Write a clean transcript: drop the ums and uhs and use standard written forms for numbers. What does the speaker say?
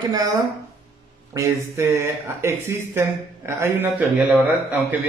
Que nada, hay una teoría, la verdad, aunque